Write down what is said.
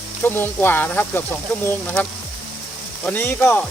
ชั่วโมงกว่านะครับ เกือบ 2 ชั่วโมงนะครับ ตอนนี้ก็